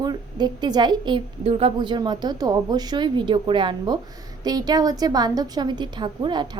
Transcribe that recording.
দেখতে যাই এই দুর্গা পুজোর মতো, তো অবশ্যই ভিডিও করে আনবো। তো এইটা হচ্ছে বান্ধব সমিতির ঠাকুর, আর।